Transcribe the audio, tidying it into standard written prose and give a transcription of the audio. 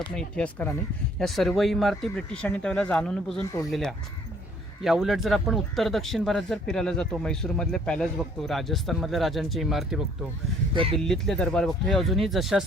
नाही इतिहासकारांनी, या सर्व इमारती ब्रिटिशांनी त्यावेळेला जाणून बुजून तोडलेल्या. या उलट जर आपण उत्तर दक्षिण भारत जर फिरायला जातो, म्हैसूरमधले पॅलेस बघतो, राजस्थानमधल्या राजांची इमारती बघतो किंवा दिल्लीतले दरबार बघतो, हे अजूनही जशास.